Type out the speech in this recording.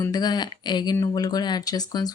ముందుగా వేగిన నువ్వులు కూడా యాడ్ చేసుకొని.